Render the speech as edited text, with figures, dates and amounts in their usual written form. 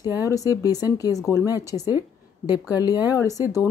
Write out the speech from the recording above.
लिया है और इसे बेसन के इस घोल में अच्छे से डिप कर लिया है और इसे दोनों।